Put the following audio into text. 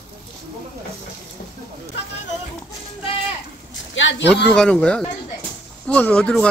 어디로 가는 거야? 구워서 어디로 가?